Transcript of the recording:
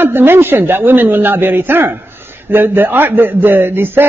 Mentioned that women will not be returned. They said.